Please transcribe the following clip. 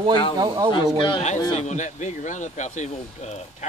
Over a week. I ain't seen one that big around up here. I've seen old.